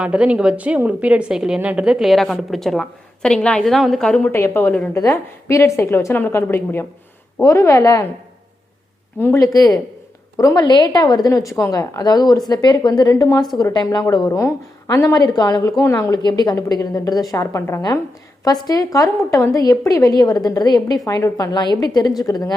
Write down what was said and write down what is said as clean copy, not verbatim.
நீங்கள் வச்சு உங்களுக்கு பீரியட் சைக்கிள் என்னன்றது கிளியராக கண்டுபிடிச்சிடலாம். சரிங்களா? இதுதான் வந்து கருமுட்டை எப்போ வளருன்றதை பீரியட் சைக்கிளை வச்சு நம்மளுக்கு கண்டுபிடிக்க முடியும். ஒருவேளை உங்களுக்கு ரொம்ப லேட்டாக வருதுன்னு வச்சுக்கோங்க. அதாவது ஒரு சில பேருக்கு வந்து 2 மாதத்துக்கு ஒரு டைம்லாம் கூட வரும். அந்த மாதிரி இருக்க ஆளுங்களுக்கும் நான் உங்களுக்கு எப்படி கண்டுபிடிக்கிறதுன்றதை ஷேர் பண்ணுறேங்க. ஃபஸ்ட்டு கருமுட்டை வந்து எப்படி வெளியே வருதுன்றதை எப்படி ஃபைண்ட் அவுட் பண்ணலாம், எப்படி தெரிஞ்சுக்கிறதுங்க?